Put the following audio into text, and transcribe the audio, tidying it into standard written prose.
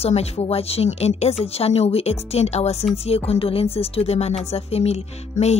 So much for watching, and as a channel we extend our sincere condolences to the Manatsa family. May